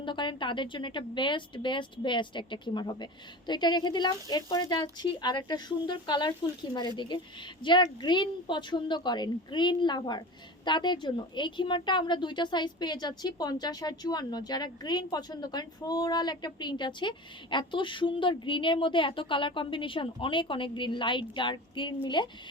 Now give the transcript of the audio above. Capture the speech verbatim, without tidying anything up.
করেন তাদের জন্য এটা best best best একটা খিমার হবে। তো এটা রেখে দিলাম। এরপরে যাচ্ছি আর একটা সুন্দর কালারফুল খিমারের দিকে। যারা গ্রিন পছন্দ করেন, গ্রিন লাভার, তাদের জন্য এই খিমারটা আমরা দুইটা সাইজ পেয়ে যাচ্ছি, পঞ্চাশ আর চুয়ান্ন। যারা গ্রিন পছন্দ করেন, ফ্লোরাল একটা প্রিন্ট আছে, এত সুন্দর গ্রিনের মধ্যে এত কালার কম্বিনেশন, অনেক অনেক green, light dark green মিলে।